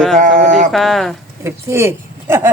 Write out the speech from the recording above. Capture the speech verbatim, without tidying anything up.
สวัสดีค่ะ เอฟซี